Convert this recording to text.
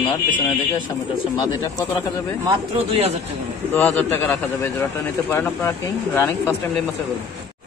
পিছনের দিকে, সামনেটা হচ্ছে মাদিটা। কত রাখা যাবে? মাত্র 2000 টাকা। 2000 টাকা রাখা যাবে। এই জোড়াটা নিতে পারেন আপনারা। King running first time ডিম বাচ্চা করবেন।